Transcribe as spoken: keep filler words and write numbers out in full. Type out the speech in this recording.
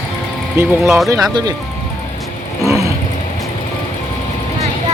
มีวงล้อด้วยนะดูดิ ไหน